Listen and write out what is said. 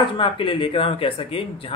आज मैं आपके लिए लेकर आया हूँ एक ऐसा गेम जहां।